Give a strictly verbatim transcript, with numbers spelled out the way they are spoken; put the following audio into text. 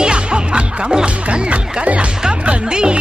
अक्का मक्का नक्का नक्का बंदी।